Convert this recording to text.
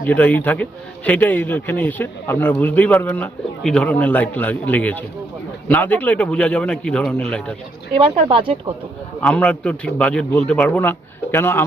যেটা থাকে সেটা এখানে এসে আপনারা বুঝতেই পারবেন না কী ধরনের লাইট লেগেছে। না দেখলে এটা বোঝা যাবে না কী ধরনের লাইট আছে। এবারকার বাজেট কত? আমরা তো ঠিক বাজেট বলতে পারবো না, কেন।